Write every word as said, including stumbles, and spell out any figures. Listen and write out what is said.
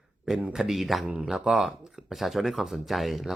เป็นคดีดังแล้วก็ประชาชนให้ความสนใจแล้ว